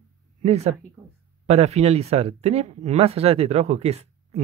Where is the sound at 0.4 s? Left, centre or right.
Right.